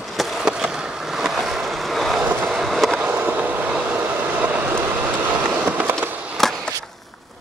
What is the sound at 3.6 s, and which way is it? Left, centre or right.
Vehicle, right.